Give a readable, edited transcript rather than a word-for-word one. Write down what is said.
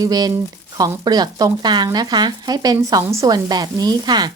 เวณของเปลือกตรงกลางนะคะ ให้เป็น2ส่วนแบบนี้ค่ะ